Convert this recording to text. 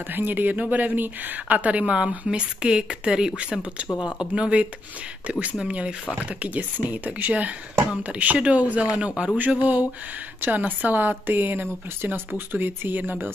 Hnědý jednobarevný a tady mám misky, které už jsem potřebovala obnovit. Ty už jsme měli fakt taky děsný, takže mám tady šedou, zelenou a růžovou, třeba na saláty nebo prostě na spoustu věcí. Jedna byl.